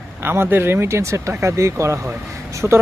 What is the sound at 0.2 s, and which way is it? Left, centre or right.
Speech, right.